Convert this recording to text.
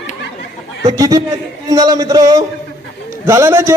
तर किती चेंज झाला मित्र हो? झाला ना?